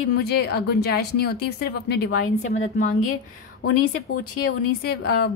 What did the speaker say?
मुझे गुंजाइश नहीं होती। सिर्फ अपने डिवाइन से मदद मांगिए, उन्हीं से पूछिए, उन्हीं से।